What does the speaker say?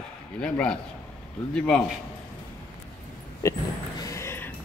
Aquele abraço. Tudo de bom.